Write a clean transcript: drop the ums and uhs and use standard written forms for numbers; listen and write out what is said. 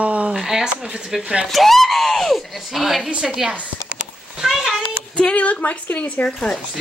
I asked him if it's a big production. Danny! And he said yes. Hi, honey. Danny, look, Mike's getting his hair cut.